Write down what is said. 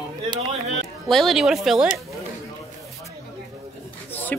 Layla, do you want to fill it? Super.